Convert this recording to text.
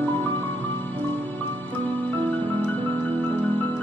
(no speech)